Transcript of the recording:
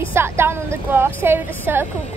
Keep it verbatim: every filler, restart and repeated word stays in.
We sat down on the grass. Here is a circle.